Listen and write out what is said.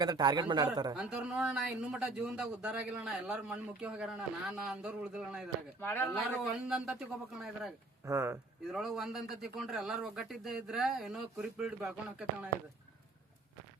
Target ಮಾಡಿ ಆಡ್ತಾರ. ಅಂತವ್ರ ನೋಡೋಣ, ಇನ್ನೂ ಮಟ ಜೀವನದಾಗ ಉದ್ಧಾರ ಆಗಿಲ್ಲಣ್ಣ. ಎಲ್ಲಾರು ಮಣ್ ಮುಖ್ಯ ಹೋಗ್ಯಾರಣ್ಣ. ನಾನ ಅಂದವ್ರು ಉಳ್ದಿಲ್ಲಣ್ಣ ಇದ್ರಾಗ. ಎಲ್ಲಾರು ಒಂದಂತ ತಿಕ್ಕೋಬೇಕಣ್ಣ ಇದ್ರಾಗ. ಇದ್ರೊಳಗ ಒಂದಂತ ತಿಕ್ಕೊಂಡ್ರೆ ಎಲ್ಲಾರು ಒಗ್ಗಟ್ಟಿದ್ದ ಇದ್ರೆ ಏನೋ ಕುರಿ ಪೀಲ್ಡ್ ಬೆಳ್ಕೊಂಡ್ ಹೊಕ್ಕೈತಣ್ಣ ಇದು.